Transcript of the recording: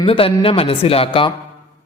തന്നെ മനസ്സിലാക്കാം.